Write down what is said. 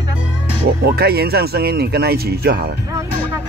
我开原唱声音，你跟他一起就好了。没有，因为我戴。